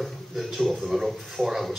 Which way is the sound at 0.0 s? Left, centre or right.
Centre.